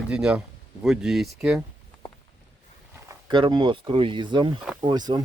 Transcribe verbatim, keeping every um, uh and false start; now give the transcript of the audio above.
Сидіння водійське. Кермо з круїзом. Ось вам.